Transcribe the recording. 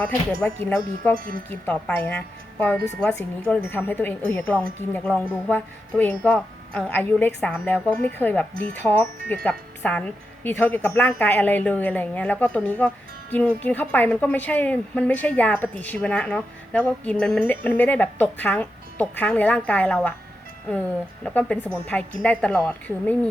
ถ้าเกิดว่ากินแล้วดีก็กินกินต่อไปนะก็รู้สึกว่าสิ่งนี้ก็เลยทำให้ตัวเองอยากลองกินอยากลองดูว่าตัวเองก็อายุเลข3แล้วก็ไม่เคยแบบดีท็อกเกี่ยวกับสารดีท็อกเกี่ยวกับร่างกายอะไรเลยอะไรเงี้ยแล้วก็ตัวนี้ก็กินกินเข้าไปมันก็ไม่ใช่มันไม่ใช่ยาปฏิชีวนะเนาะแล้วก็กินมันไม่ได้แบบตกค้างในร่างกายเราอะ แล้วก็เป็นสมุนไพรกินได้ตลอดคือไม่มี